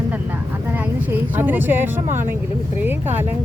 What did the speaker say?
അതിനുശേഷമാണെങ്കിലും ഇത്രയും കാലം.